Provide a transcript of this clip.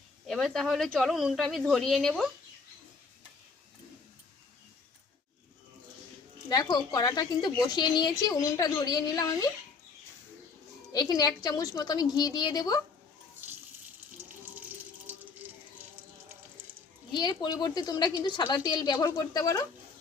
এবার তাহলে চলো উনুনটা আমি ধরিয়ে নেব। দেখো কড়াটা কিন্তু বসিয়ে নিয়েছি, উনুনটা ধরিয়ে নিলাম আমি। এখানে 1 চামচ মতো আমি ঘি দিয়ে দেব। ঘিয়ের পরিবর্তে তোমরা কিন্তু সাদা তেল ব্যবহার করতে পারো।